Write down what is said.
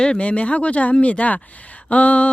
매매하고자 합니다.